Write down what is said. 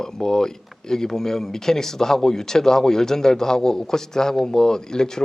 뭐 여기 보면 mechanics도 하고 유체도 하고 열전달도 하고 어쿠스틱도 하고 뭐 electro.